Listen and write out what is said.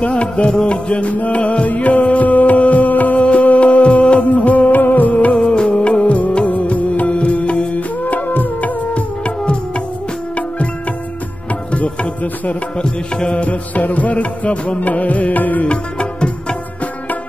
دروغجن یم هو. زه خو د سر په اشاره سرور کوم.